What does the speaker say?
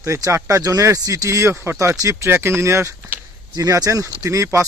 তো এই 4টা জোনের সিটি অর্থাৎ chief track engineer যিনি আছেন তিনি পাস।